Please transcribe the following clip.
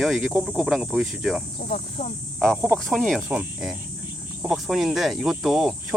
이게 꼬불꼬불한 거 보이시죠? 호박손. 아, 호박손이에요, 손. 예. 호박손인데 이것도.